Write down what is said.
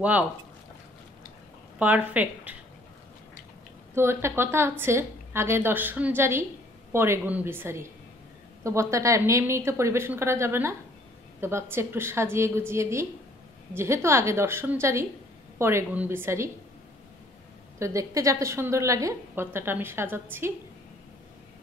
Wow, perfect. তো একটা কথা আছে, আগে দর্শন জারি পরে গুণ বিচারি। তো ভর্তাটা এমনি এমনিই তো পরিবেশন করা যাবে না, তো ভাবছি একটু সাজিয়ে গুজিয়ে দিই, যেহেতু আগে দর্শন জারি পরে গুণ বিচারি। তো দেখতে যাতে সুন্দর লাগে ভর্তাটা আমি সাজাচ্ছি।